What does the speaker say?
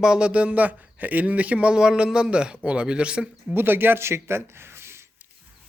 Bağladığında elindeki mal varlığından da olabilirsin. Bu da gerçekten.